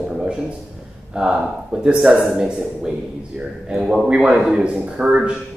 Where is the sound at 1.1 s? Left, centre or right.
Centre.